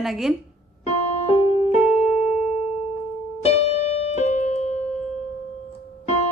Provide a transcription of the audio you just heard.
Again.